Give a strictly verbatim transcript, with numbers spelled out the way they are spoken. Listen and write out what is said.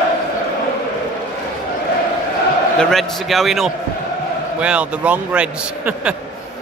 The Reds are going up. Well, the wrong Reds.